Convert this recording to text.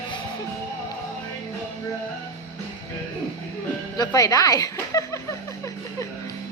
จะใส่ได้